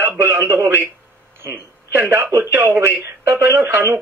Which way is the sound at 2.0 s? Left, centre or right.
Right.